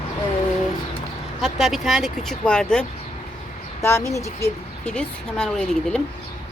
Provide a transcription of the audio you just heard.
Hatta bir tane de küçük vardı. Daha minicik bir filiz. Hemen oraya da gidelim.